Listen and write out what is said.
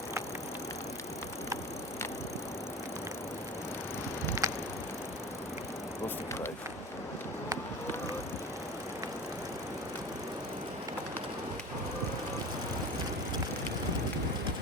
Просто кайф.